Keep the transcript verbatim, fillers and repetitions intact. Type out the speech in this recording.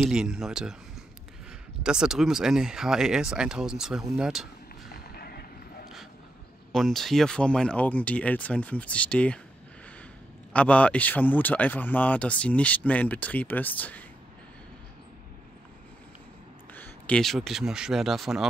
Elin, Leute. Das da drüben ist eine H E S eintausendzweihundert. Und hier vor meinen Augen die L zweiundfünfzig D. Aber ich vermute einfach mal, dass sie nicht mehr in Betrieb ist. Gehe ich wirklich mal schwer davon aus.